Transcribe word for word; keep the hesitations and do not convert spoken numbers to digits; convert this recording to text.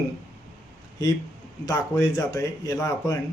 ही दाखवली जात आहे. याला आपण.